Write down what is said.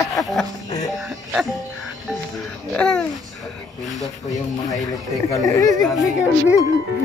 Pindot ko yung mga electrical bills namin.